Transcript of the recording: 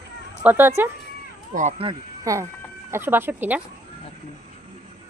কত আছে? ও, আপনারই? হ্যাঁ, 162 না? এক মিনিট।